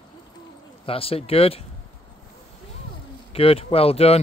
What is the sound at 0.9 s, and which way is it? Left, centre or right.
Speech, left.